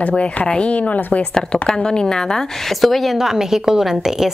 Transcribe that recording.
Las voy a dejar ahí, no las voy a estar tocando ni nada. Estuve yendo a México durante